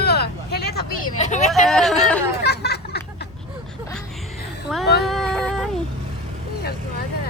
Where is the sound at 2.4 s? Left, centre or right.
Left.